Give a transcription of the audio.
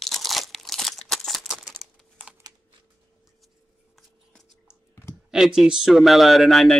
Antti Suomela to 999.